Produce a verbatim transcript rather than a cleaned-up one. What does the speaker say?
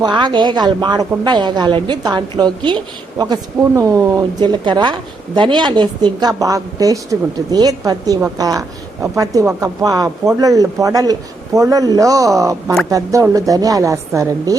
బాగా వేగాలి, మాడకుండా వేగాలండి. దాంట్లోకి ఒక స్పూను జీలకర్ర, ధనియాలు వేస్తే ఇంకా బాగా టేస్ట్గా ఉంటుంది. ప్రతి ఒక్క ప్రతి ఒక్క పొడలు పొడలు పొడుల్లో మన పెద్దోళ్ళు ధనియాలు వేస్తారండి.